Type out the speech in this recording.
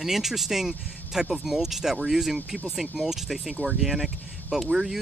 An interesting type of mulch that we're using, people think mulch, they think organic, but we're